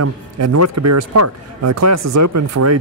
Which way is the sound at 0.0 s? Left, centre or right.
Right.